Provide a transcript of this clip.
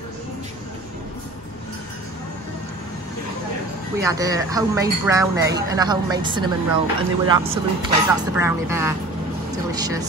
We had a homemade brownie and a homemade cinnamon roll, and they were absolutely, that's the brownie there, delicious.